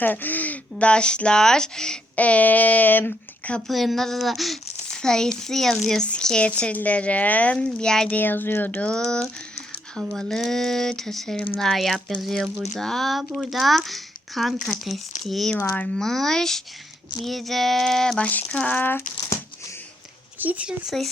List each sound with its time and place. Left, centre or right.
0.0 s speech: left; by 2.0 s centre
2.1 s speech: left
3.7 s speech: centre
8.1 s speech: left
9.0 s speech: centre
18.2 s speech: left
20.4 s speech: right
20.9 s speech: centre